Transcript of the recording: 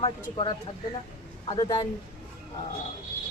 আমার কিছু করার থাকবে না আদার দ্যান।